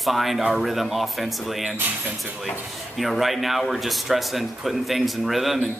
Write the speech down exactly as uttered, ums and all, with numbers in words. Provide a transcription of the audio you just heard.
Find our rhythm offensively and defensively. You know, right now we're just stressing putting things in rhythm and